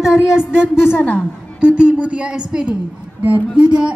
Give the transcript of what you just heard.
Rias dan Busana, Tuti Mutia SPD dan Ida.